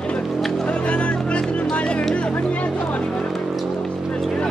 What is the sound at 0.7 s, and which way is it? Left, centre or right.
Music, left.